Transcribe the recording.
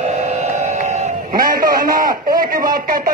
मैं तो है ना एक ही बात कहता।